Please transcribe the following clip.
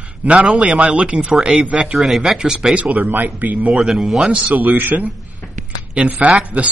Not only am I looking for a vector in a vector space, well, there might be more than one solution. In fact, the